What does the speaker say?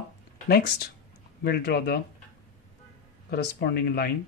Next, we'll draw the corresponding line.